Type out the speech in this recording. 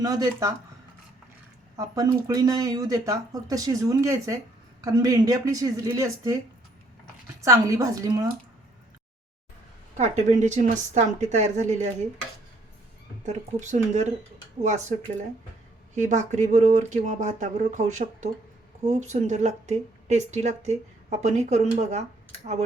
न देता, आपण उकळी न येऊ देता फक्त शिजवून घ्यायचं आहे, कारण भेंडी आपली शिजलेली असते चांगली भाजलीमुळं. काटेभेंडीची मस्त आमटी तयार झालेली आहे. तर खूप सुंदर वास सुटलेला आहे. ही भाकरीबरोबर किंवा भाताबरोबर खाऊ शकतो. खूप सुंदर लागते, टेस्टी लागते. आपणही करून बघा. आवड.